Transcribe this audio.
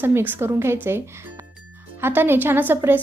Mix करून घ्यायचं आहे. हाताने छान असं प्रेस.